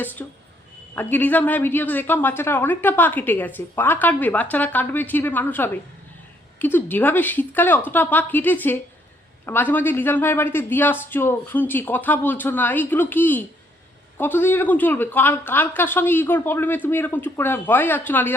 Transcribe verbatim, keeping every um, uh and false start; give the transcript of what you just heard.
এসছো। আজকে লিজান ভাইয়ের ভিডিওতে দেখলাম বাচ্চাটা অনেকটা পা কেটে গেছে। পা কাটবে, বাচ্চারা কাটবে, ছিঁড়বে, মানুষ হবে, কিন্তু যেভাবে শীতকালে অতটা পা কেটেছে, মাঝে মাঝে লিজান ভাইয়ের বাড়িতে দিয়ে আসছো, শুনছি কথা বলছো না, এইগুলো কি? কতদিন এরকম চলবে? কার কার কার সঙ্গে ইগোর প্রবলেমে তুমি এরকম চুপ করে ভয় যাচ্ছ না?